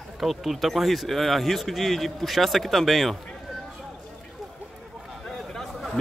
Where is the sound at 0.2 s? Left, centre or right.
Centre.